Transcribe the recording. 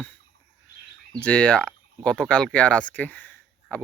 যে গতকালকে আর আজকে।